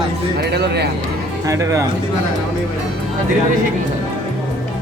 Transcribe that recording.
আর এটা হলো র্যাম। হ্যাঁ, এটা র্যাম। ধীরে ধীরে শিখবো।